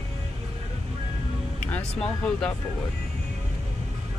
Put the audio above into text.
A small hold up or what?